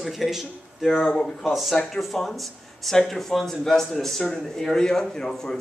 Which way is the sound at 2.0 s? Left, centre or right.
Centre.